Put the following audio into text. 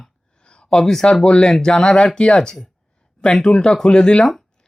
Officer বললেন, জানার আর কি আছে? প্যান্টুলটা খুলে দিলাম।